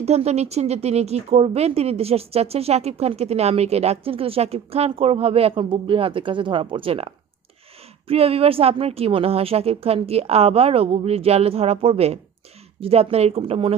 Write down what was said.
সিদ্ধান্ত নিচ্ছেন যে তিনি কি করবেন। তিনি দেশে আসতে চাচ্ছেন, শাকিব খানকে তিনি আমেরিকায় ডাকছেন, কিন্তু শাকিব খান কোনোভাবে এখন বুবলির হাতের কাছে ধরা পড়ছে না। প্রিয় ভিউয়ার্স, আপনার কি মনে হয় শাকিব খান কি আবারও বুবলির জালে ধরা পড়বে? যদি আপনার এরকমটা মনে